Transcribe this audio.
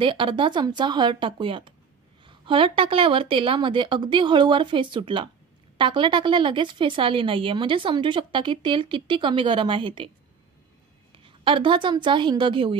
अर्धा चमचा हळद टाकूयात. हळद टाकल्यावर तेलामध्ये अगदी हळूवार फेस सुटला. टाकल्या टाकल्या लगेच फेस आली नाहीये, म्हणजे समजू शकता की तेल किती कमी गरम आहे ते. अर्धा चमचा हिंग घेऊया.